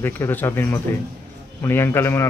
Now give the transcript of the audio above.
দেখে তো চাঁদনির মতোই, মানে ইয়াংকালে মনে।